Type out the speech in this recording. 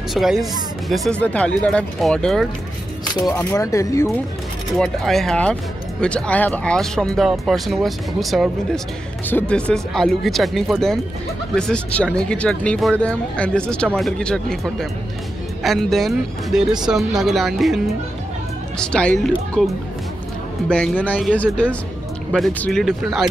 So guys, this is the thali that I've ordered. So I'm gonna tell you what I have, which I have asked from the person who served me this. So this is aloo ki chutney for them, this is chane ki chutney for them, and this is tamatar ki chutney for them. And then there is some Nagalandian styled cooked bangan, I guess it is, but it's really different.